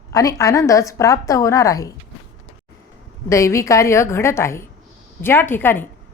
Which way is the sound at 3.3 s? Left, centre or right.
Centre.